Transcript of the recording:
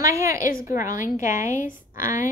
My hair is growing, guys.